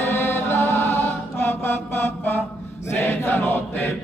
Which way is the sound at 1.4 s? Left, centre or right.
Left.